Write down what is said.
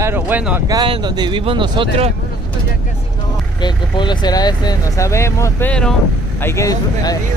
Claro, bueno, acá en donde vivimos nosotros. Ya casi no. ¿Qué pueblo será este? No sabemos, pero hay que disfrutar.